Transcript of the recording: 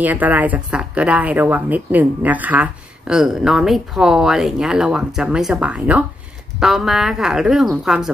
อันตรายจากสัตว์ก็ได้ระวังนิดหนึ่งนะคะนอนไม่พออะไรเงี้ยระวังจะไม่สบายเนาะ ต่อมาค่ะเรื่องของความ